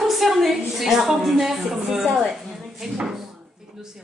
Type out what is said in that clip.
Concerné. C'est extraordinaire. C'est ça, ouais.